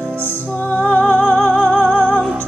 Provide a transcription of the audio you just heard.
Sanctus.